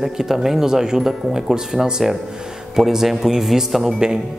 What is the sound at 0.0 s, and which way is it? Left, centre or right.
Speech, centre.